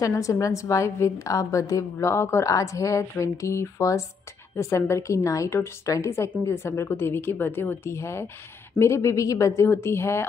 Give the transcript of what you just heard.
Channel Simran's vibe with a birthday vlog. और आज है 21 दिसंबर की नाइट और 22 दिसंबर को देवी की बर्थडे होती है, मेरे बेबी की बर्थडे होती है।